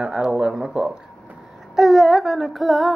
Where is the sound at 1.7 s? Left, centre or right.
Centre.